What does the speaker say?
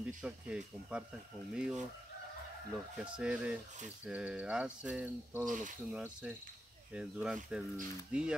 Invito a que compartan conmigo los quehaceres que se hacen, todo lo que uno hace durante el día.